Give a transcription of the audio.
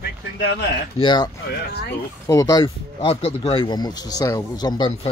Big thing down there? Yeah. Oh yeah, that's cool. Well, we're both. I've got the grey one, which is for sale. It was on Ben.